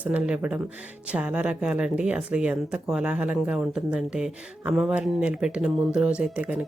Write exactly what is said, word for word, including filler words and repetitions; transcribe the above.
ఇవ్వడం చాలా రకాలండి. అసలు ఎంత కోలాహలంగా ఉంటుందంటే అమ్మవారిని నిలబెట్టిన ముందు రోజైతే కనుక.